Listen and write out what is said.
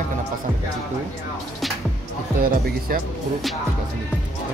Kena pasang dekat situ. Kita dah bagi siap, huruf dekat sini.